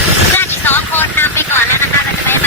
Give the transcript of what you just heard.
เพื่อนอีกสองคนนำไปก่อนแล้วนะคะ เราจะไป